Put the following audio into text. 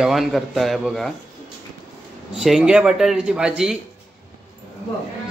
जेवण करताय बघा, शेंग्या बटाट्याची भाजी.